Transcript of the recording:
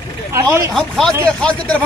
और हम खास के तरफ।